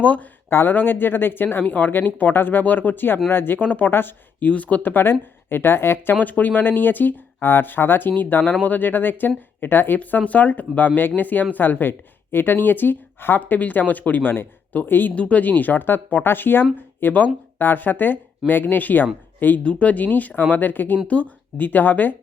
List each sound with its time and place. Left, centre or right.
0.0 s speech: left
6.2 s speech: left